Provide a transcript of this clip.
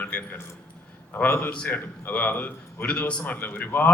ഞാൻ കരുതുന്നു. അപ്പൊ അത് തീർച്ചയായിട്ടും അത് ഒരു ദിവസമല്ല, ഒരുപാട്.